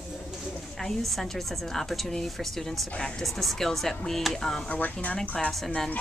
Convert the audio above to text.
I use Centers as an opportunity for students to practice the skills that we are working on in class, and then